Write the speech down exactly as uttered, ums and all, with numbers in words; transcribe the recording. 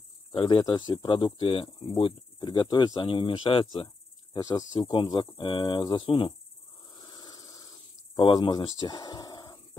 Когда это все продукты будут приготовиться, они уменьшаются. Я сейчас силком за, э, засуну по возможности.